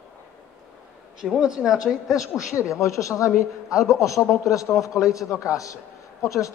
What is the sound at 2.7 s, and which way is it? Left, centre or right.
Speech, left.